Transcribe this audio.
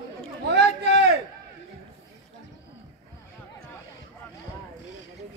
¡Movete!